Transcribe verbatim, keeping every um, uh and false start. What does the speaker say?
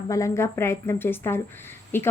బలంగా ప్రయత్నం చేస్తారు. ఇక.